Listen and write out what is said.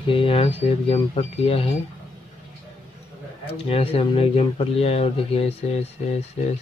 यहाँ से एक जंपर किया है, यहाँ से हमने एक जंपर लिया है और देखिए ऐसे ऐसे ऐसे।